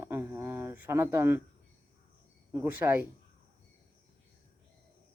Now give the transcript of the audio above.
সনাতন গোসাই।